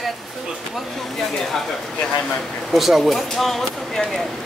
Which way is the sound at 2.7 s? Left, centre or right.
Centre.